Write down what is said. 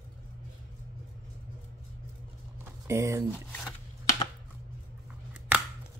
And